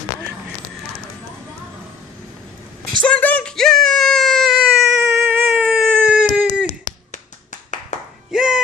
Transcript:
Slam dunk! Yay! Yay!